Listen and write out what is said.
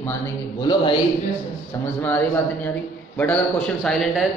मानेंगे। बोलो भाई, समझ में आ रही बात नहीं आ रही? बट अगर क्वेश्चन साइलेंट है।